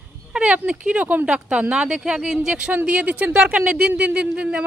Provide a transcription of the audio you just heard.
আরে আপনি কীরকম ডাক্তার, না দেখে আগে ইঞ্জেকশন দিয়ে দিচ্ছেন। দরকার নেই, দিন দিন দিন দিন।